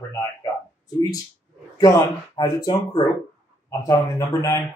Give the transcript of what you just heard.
9 gun. So each gun has its own crew. I'm telling the number 9